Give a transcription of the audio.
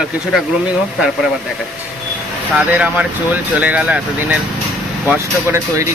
কিছুটা গ্রুমিং হোক, তারপরে আবার দেখাচ্ছি। তাদের আমার চুল চলে গেল এতদিনের কষ্ট করে তৈরি।